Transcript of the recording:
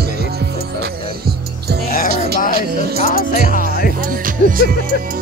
Me. It's okay. Everybody just gotta say hi.